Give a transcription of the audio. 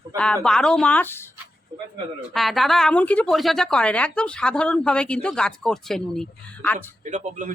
12 মাস। হ্যাঁ দাদা এমন কিছু পরিচর্যা করেন, একদম সাধারণভাবে কিন্তু গাছ করছেন উনি। আর এটা প্রবলেম।